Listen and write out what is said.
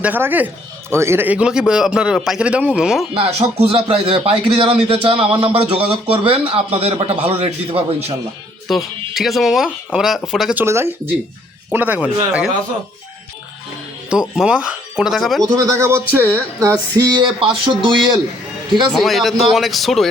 দেখার আগে এগুলো কি আপনার পাইকারি দাম হবে মামা? না, সব খুচরা প্রাইস হবে। পাইকারি যারা নিতে চান আমার নাম্বারে যোগাযোগ করবেন, আপনাদের একটা ভালো রেট দিতে পারবো ইনশাল্লাহ। তো ঠিক আছে মামা, আমরা ফোটাকে চলে যাই। জি। কোনটা দেখাবেন আগে? তো মামা কোনটা দেখাবেন? প্রথমে দেখা হচ্ছে CA 502L, ঠিক আছে? মামা এটা তো অনেক ছোট।